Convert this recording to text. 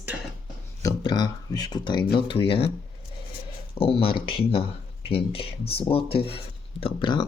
Dobra, już tutaj notuję. U Marcina 5 zł. Dobra.